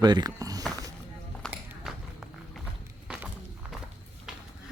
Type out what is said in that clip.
ആയിരിക്കും.